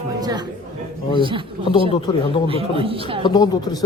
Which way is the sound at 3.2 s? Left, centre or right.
Centre.